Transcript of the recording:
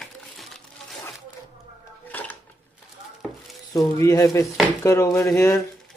So we have a sticker over here.